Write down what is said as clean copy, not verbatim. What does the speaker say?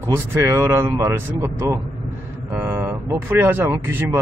Ghost air라는 말을 쓴 것도 뭐 풀이하자면 귀신.